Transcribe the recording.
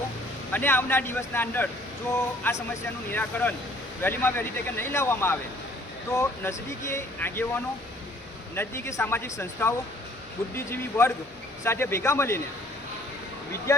અને આવનાર દિવસના અંદર જો આ સમસ્યાનું નિરાકરણ વહેલીમાં વહેલી તકે નહીં લાવવામાં આવે તો નજદીકી આગેવાનો, નજદીકી સામાજિક સંસ્થાઓ, બુદ્ધિજીવી વર્ગ સાથે ભેગા મળીને વિદ્યાર્થી.